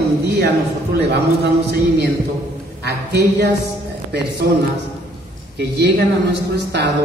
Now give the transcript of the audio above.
En día nosotros le vamos dando seguimiento a aquellas personas que llegan a nuestro estado.